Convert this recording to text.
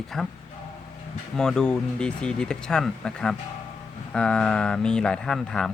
ครับ โมดูล DC Detection นะครับ มีหลายท่านถาม